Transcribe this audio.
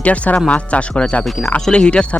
Heater ছাড়া মাছ চাষ করা যাবে কিনা? আসলে হিটার ছাড়া।